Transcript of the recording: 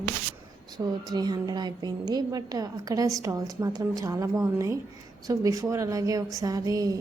So 300 అయిపోయింది. But అక్కడ stalls మాత్రం చాలా బాగున్నాయి. సో బిఫోర్ అలాగే ఒకసారి.